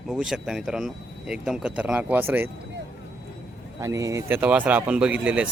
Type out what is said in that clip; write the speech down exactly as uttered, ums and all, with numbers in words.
बघू शकता मित्रांनो, एकदम खतरनाक वासरं आहेत आणि त्याचा वासरं आपण बघितलेले आहेत.